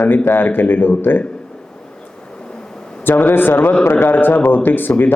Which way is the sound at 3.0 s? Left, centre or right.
Left.